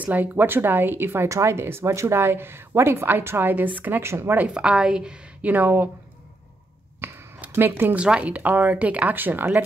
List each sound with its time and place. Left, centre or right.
0.0 s speech: right
1.3 s speech: right
4.0 s speech: right
4.6 s a woman's voice: centre
5.4 s speech: right
7.0 s a sound: right
7.5 s speech: right
7.9 s speech: centre